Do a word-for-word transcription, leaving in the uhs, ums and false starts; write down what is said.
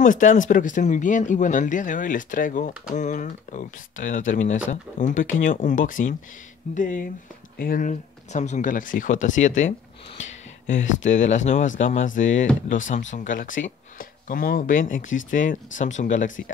¿Cómo están? Espero que estén muy bien. Y bueno, el día de hoy les traigo un... Ups, todavía no termino eso. Un pequeño unboxing de el Samsung Galaxy J siete. Este, de las nuevas gamas de los Samsung Galaxy. Como ven, existe Samsung Galaxy.